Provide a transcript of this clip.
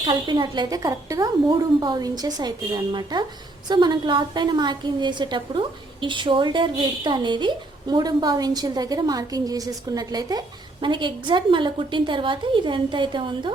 కలిపినట్లయితే కరెక్ట్గా 3.25 ఇంచెస్ అవుతుంది అనమాట. సో మనం క్లాత్ పైన మార్కింగ్ చేసేటప్పుడు ఈ షోల్డర్ విడ్త్ అనేది 3.25 ఇంచుల దగ్గర మార్కింగ్ చేసేసుకున్నట్లయితే మనకి ఎగ్జాక్ట్ మళ్ళీ కుట్టిన తర్వాత ఇది ఎంత అయితే ఉందో.